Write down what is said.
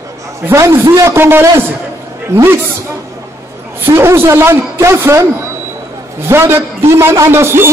Wenn wir Kongolesen nichts für unser Land kämpfen, wird niemand anders für